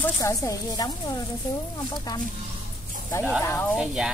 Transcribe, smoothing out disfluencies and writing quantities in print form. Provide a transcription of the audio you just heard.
Có sợ xì gì đóng sướng không có canh. Để gì cậu? Cái.